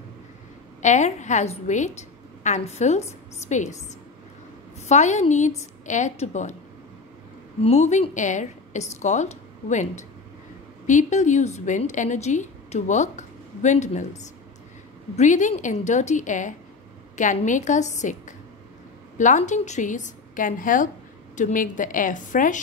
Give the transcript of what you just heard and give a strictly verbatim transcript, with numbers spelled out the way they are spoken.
Air has weight and fills space. Fire needs air to burn. Moving air is called wind. People use wind energy to work windmills. Breathing in dirty air can make us sick. Planting trees can help to make the air fresh.